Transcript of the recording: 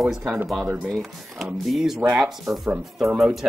Always kind of bothered me. These wraps are from Thermotec.